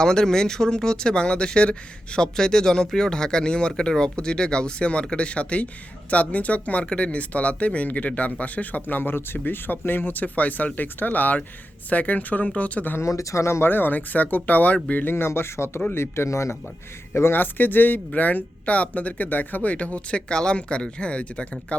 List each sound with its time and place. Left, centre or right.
0.0 s speech: centre
13.0 s speech: left
13.6 s speech: left
15.0 s speech: left
17.3 s speech: left